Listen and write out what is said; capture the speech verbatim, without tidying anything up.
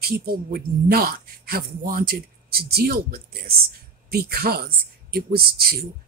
People would not have wanted to deal with this because it was too